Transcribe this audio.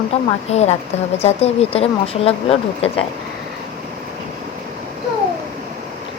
মাখিয়ে রাখতে হবে যাতে ভিতরে মশলাগুলো ঢুকে যায়।